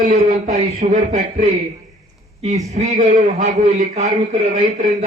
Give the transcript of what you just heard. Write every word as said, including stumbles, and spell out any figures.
ಇರುವಂತಹ ಈ sugar factory ಈ ಶ್ರೀಗಳು ಹಾಗೂ ಇಲ್ಲಿ ಕಾರ್ಮಿಕರ, ರೈತರಿಂದ.